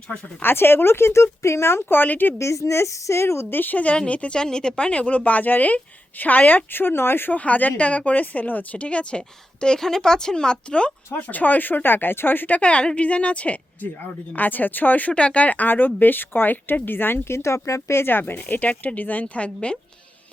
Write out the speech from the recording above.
600 টাকা। আচ্ছা, এগুলো কিন্তু প্রিমিয়াম কোয়ালিটি, বিজনেসের উদ্দেশ্যে যারা নিতে চান নিতে পারেন। এগুলো বাজারে 850, 900, 1000 টাকা করে সেল হচ্ছে, ঠিক আছে? তো এখানে পাচ্ছেন মাত্র 600 টাকা। 600 টাকায়। 600 টাকায় আরও ডিজাইন আছে? জি, আরো ডিজাইন। আচ্ছা, 600 টাকার আরও বেশ কয়েকটা ডিজাইন কিন্তু আপনারা পেয়ে যাবেন। এটা একটা ডিজাইন থাকবে।